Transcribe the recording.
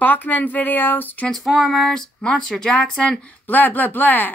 Bachmann videos, Transformers, Monster Jackson, blah blah blah.